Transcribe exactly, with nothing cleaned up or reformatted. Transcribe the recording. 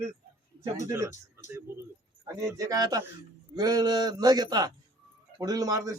शब्द दिले आणि जे काय आता वेळ न घेता पुढील मार्गदर्शन.